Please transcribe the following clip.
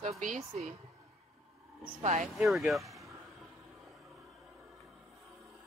So busy. It's fine. Here we go.